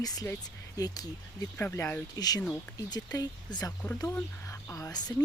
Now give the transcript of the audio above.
Мислять, які відправляють жінок і дітей за кордон, а самі.